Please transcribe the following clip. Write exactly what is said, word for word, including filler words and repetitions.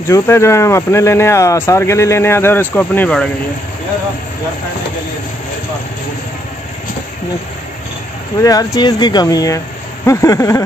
जूते जो है हम अपने लेने, आसार के लिए लेने आते हैं और इसको अपनी बढ़ गई है। मुझे हर चीज़ की कमी है।